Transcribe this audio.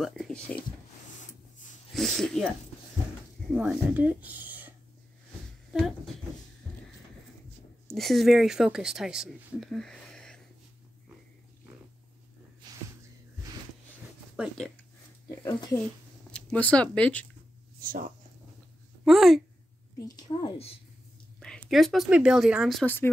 Let me see. Let me see, yeah. One of this. That. This is very focused, Tyson. Mm-hmm. Right there. There, okay. What's up, bitch? Stop. Why? Because. You're supposed to be building. I'm supposed to be.